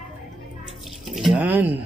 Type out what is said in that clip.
Ayan.